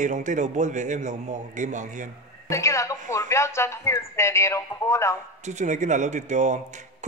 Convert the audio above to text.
Eirawng te lo bawl ve em lo maw keimah ang hian. Nakinah ka phur viau chuan heels nen eirawng ka bawl ang. Chu chu nakinah lo ti teh aw.